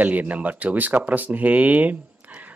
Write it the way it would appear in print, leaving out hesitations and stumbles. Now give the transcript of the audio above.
चलिए नंबर 24 का प्रश्न है।